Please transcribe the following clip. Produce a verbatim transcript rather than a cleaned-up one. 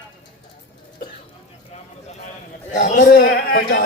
అందరూ కొంచెం.